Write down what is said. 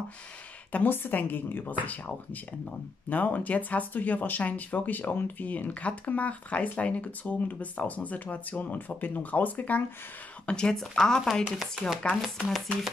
Da musste dein Gegenüber sich ja auch nicht ändern. Ne? Und jetzt hast du hier wahrscheinlich wirklich irgendwie einen Cut gemacht, Reißleine gezogen, du bist aus einer Situation und Verbindung rausgegangen. Und jetzt arbeitet es hier ganz massiv.